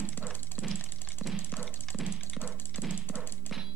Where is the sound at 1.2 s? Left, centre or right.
Left.